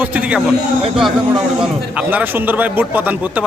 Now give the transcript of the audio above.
উপস্থিতি কেমন? এই তো আছে মোটামুটি ভালো। আপনারা সুন্দরভাবে ভোট প্রদান করতে।